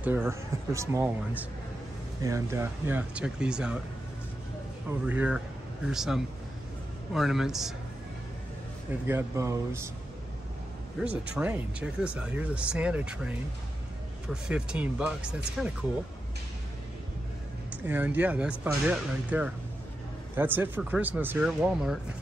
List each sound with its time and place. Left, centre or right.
0.0 s speech: centre
5.0 s speech: centre
9.0 s speech: centre
11.0 s speech: centre
17.8 s speech: centre